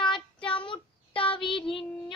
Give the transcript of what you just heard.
ആറ്റമുട്ട വിരിഞ്ഞു.